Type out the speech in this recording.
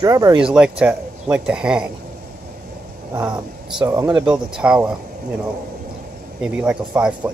Strawberries like to hang. So I'm going to build a tower, maybe like a 5-foot.